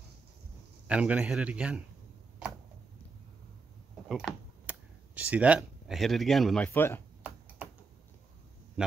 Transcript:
And I'm going to hit it again. Oh, did you see that? I hit it again with my foot. Now